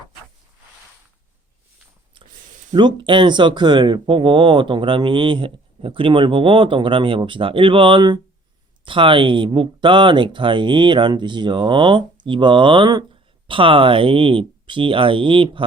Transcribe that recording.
Look and circle. 보고 동그라미, 그림을 보고 동그라미 해봅시다. 1번 tie, 묶다, 넥타이라는 뜻이죠. 2번 pie, pie, pie.